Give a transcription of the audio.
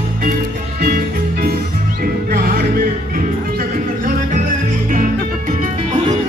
Carmen, se me perdió la cadenita.